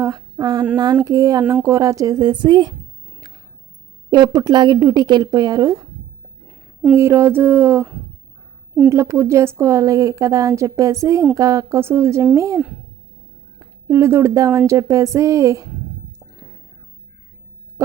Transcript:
నాన్నకి అన్నం కూర చేసేసి ఎప్పట్లాగే డ్యూటీకి వెళ్ళిపోయారు. ఈరోజు ఇంట్లో పూజ చేసుకోవాలి కదా అని చెప్పేసి ఇంకా కసువులు చిమ్మి ఇల్లు తుడుద్దామని చెప్పేసి.